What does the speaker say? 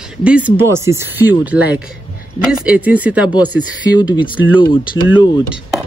This bus is filled, like this 18-seater bus is filled with load.